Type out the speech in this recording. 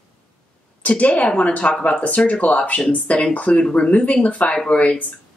Today I want to talk about the surgical options that include removing the fibroids